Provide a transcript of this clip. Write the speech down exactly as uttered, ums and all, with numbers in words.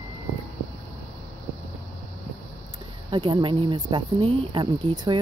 Again, my name is Bethany at McGee Toyota.